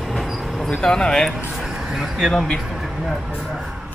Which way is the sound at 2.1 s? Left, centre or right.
Centre.